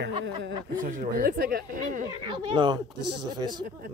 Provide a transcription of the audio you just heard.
It looks like a. No, this is a face.